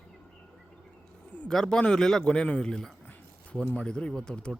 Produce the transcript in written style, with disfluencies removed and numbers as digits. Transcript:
ಗರ್ಭನೂ ಇರಲಿಲ್ಲ, ಗೊನೆನೂ ಇರಲಿಲ್ಲ. ಫೋನ್ ಮಾಡಿದರು, ಇವತ್ತು ಅವ್ರ ತೋಟ.